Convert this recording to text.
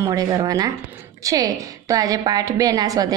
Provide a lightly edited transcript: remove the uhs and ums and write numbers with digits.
મોઢે કરવાના છે. તો આજે પાઠ 2ના સ્વાધ્યાય.